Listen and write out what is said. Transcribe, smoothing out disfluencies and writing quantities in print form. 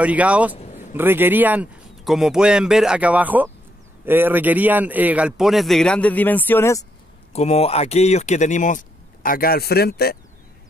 Fabricados requerían, como pueden ver acá abajo, requerían galpones de grandes dimensiones, como aquellos que tenemos acá al frente.